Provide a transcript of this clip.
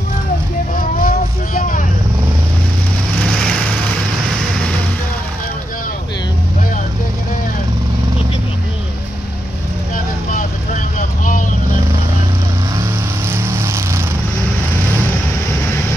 Give her all she got. There we go. They are digging in. Look at the hole. Got this Mazda crammed up all under that front axle.